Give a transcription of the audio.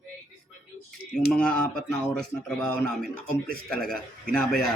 Yung mga 4 na oras na trabaho namin, accomplish talaga, binabayaran.